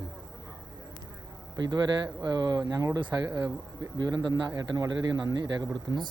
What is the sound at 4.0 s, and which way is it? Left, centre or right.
Speech, right.